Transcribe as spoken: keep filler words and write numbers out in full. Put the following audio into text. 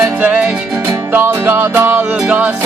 Tek dalga dalga.